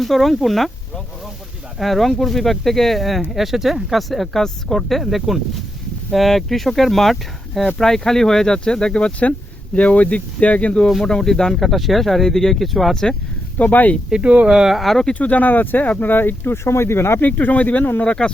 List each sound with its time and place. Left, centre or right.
0.0 s speech: centre; by 10.8 s left
11.0 s speech: centre
11.5 s speech: centre
13.6 s speech: left
14.1 s speech: right
14.4 s speech: centre
14.8 s speech: centre
15.0 s speech: left
17.2 s speech: left
18.0 s speech: left